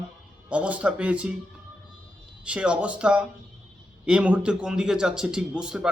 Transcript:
অবস্থা পেয়েছি, সেই অবস্থা এই মুহূর্তে কোন দিকে যাচ্ছে ঠিক বুঝতে পারছি।